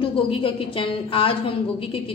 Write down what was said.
गोगी का किचन। आज हम गोगी के